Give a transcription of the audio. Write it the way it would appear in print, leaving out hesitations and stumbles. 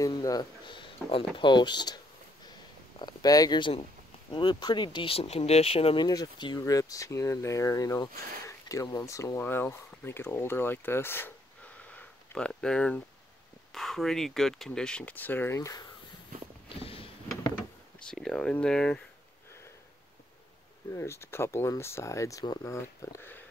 On the post. The bagger's in pretty decent condition. I mean, there's a few rips here and there, you know, get them once in a while. They get older like this, but they're in pretty good condition considering. Let's see down in there. There's a couple in the sides and whatnot, but